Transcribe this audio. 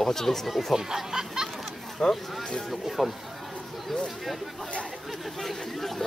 Heute willst du noch aufhaben. Ja? Willst du noch aufhaben?